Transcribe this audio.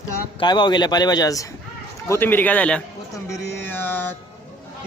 काय भाव गेल्या पालेभाज्या आज? कोथिंबीर काय झाल्या? कोथंबिरी.